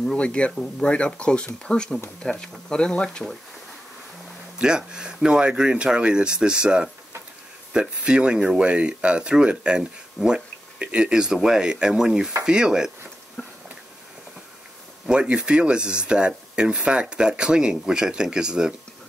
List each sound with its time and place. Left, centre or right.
0.0 s speech: centre
4.6 s speech: centre
13.4 s a sound: left
15.0 s speech: centre